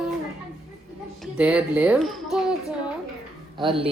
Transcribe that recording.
There lived a